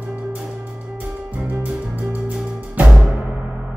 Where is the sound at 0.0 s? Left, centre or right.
Centre.